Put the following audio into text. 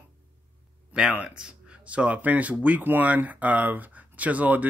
Balance. So I finished week one of Chisel.